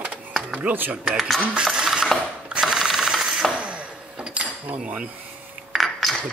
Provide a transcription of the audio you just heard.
Put our drill chuck back in. Wrong one. Put